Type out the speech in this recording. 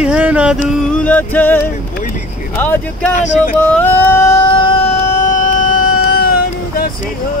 হেনা দুলেছে, আজ কেন মন উদাসী?